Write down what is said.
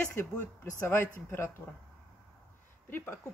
Если будет плюсовая температура. При покупке.